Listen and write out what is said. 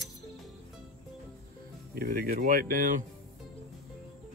Give it a good wipe down.